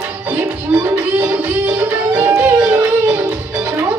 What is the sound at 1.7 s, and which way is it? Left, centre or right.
Music, right.